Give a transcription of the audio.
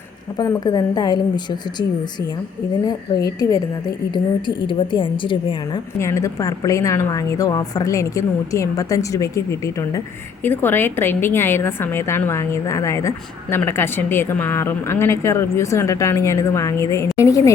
അപ്പോൾ നമുക്കിതെന്തായാലും വിശ്വസിച്ച് യൂസ് ചെയ്യാം. ഇതിന് റേറ്റ് വരുന്നത് 225 രൂപയാണ്. ഞാനിത് പർപ്പിളിൽ നിന്നാണ് വാങ്ങിയത്. ഓഫറിൽ എനിക്ക് 185 രൂപയ്ക്ക് കിട്ടിയിട്ടുണ്ട്. ഇത് കുറേ ട്രെൻഡിങ് ആയിരുന്ന സമയത്താണ് വാങ്ങിയത്. അതായത് നമ്മുടെ കഷണ്ടിയൊക്കെ മാറും അങ്ങനെയൊക്കെ റിവ്യൂസ് കണ്ടിട്ടാണ് ഞാനിത് വാങ്ങിയത്. എനിക്ക്.